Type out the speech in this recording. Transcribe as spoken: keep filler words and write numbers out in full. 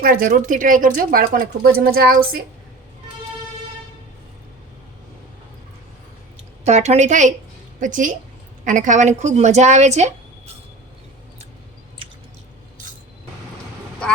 એકવાર જરૂરથી ટ્રાય કરજો, બાળકોને ખૂબ જ મજા આવશે. તો આ ઠંડી થાય પછી આને ખાવાની ખૂબ મજા આવે છે. તો.